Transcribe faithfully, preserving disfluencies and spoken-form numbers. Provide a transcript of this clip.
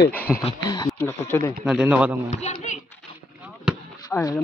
Na de no dong.